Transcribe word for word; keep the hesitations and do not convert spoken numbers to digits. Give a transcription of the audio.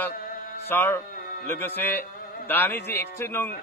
सार, लोगोसे दानि जि एकथ्रिस नं।